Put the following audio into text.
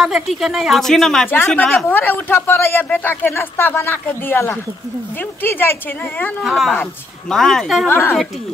बेटी के नहीं आबै। पूछी ना माय, पूछी ना। 4 बजे भोरे उठऽ पड़ैया बेटा के नाश्ता बना के दियला, ड्यूटी जाइ छै ने, एहन ओहन बात छै। माय हमर बेटी।